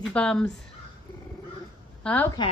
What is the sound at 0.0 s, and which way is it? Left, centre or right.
Speech, centre.